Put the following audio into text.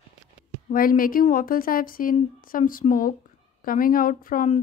While making waffles, I have seen some smoke coming out from